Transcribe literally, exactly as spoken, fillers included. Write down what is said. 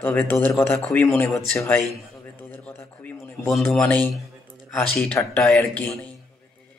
তবে তোদের কথা খুবই মনে পড়ছে ভাই। বন্ধু মানেই হাসি ঠাট্টা আর কি।